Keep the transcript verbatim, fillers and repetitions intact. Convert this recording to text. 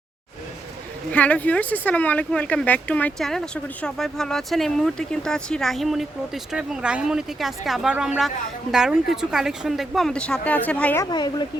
Hello viewers, আসসালামু আলাইকুম, welcome back to my channel. আশা করি সবাই ভালো আছেন। এই মুহূর্তে কিন্তু আছি রাহিমণি ক্লথ স্টোর এবং রাহিমণি থেকে আজকে আবারও আমরা দারুণ কিছু কালেকশন দেখবো। আমাদের সাথে আছে ভাইয়া। ভাইয়া, এগুলো কি?